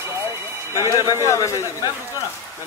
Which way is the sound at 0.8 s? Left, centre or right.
Left.